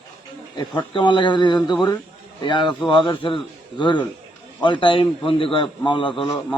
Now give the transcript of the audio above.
এই ফটকা মামলা গেছে নিশ্চিন্তপুরের এই আর সোহাবের ছেলে জহিরুল all time phone দিয়ে কয় মামলা তোলো।